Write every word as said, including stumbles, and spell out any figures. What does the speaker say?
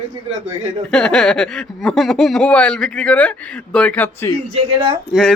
Mobile বিক্রি করে দই খাচ্ছি।